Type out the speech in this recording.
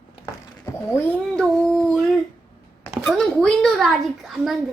고인돌. 저는 고인돌을 아직 안 만들었어요.